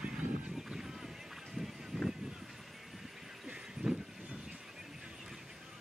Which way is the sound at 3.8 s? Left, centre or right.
Right.